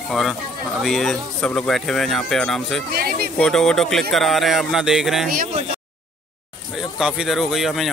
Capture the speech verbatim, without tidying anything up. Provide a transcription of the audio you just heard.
और अभी ये सब लोग बैठे हुए हैं यहाँ पे आराम से फ़ोटो वोटो क्लिक करा रहे हैं, अपना देख रहे हैं। भाई अब काफ़ी देर हो गई हमें।